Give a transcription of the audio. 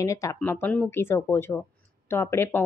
એને તાપમાં પણ મૂકી શકો છો. તો આપણે